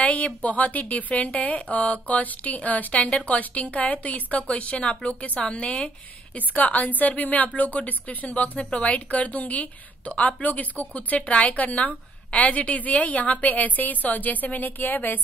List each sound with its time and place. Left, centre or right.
0.0 s a woman's voice: left